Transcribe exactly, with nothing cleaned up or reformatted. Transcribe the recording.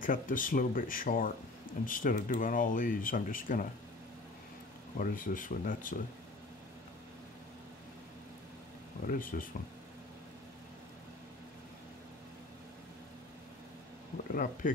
Cut this a little bit short. Instead of doing all these, I'm just gonna, what is this one? That's a, what is this one? What did I pick?